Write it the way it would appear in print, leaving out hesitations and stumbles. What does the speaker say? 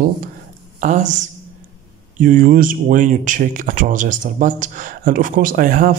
As you use when you check a transistor. And of course I have.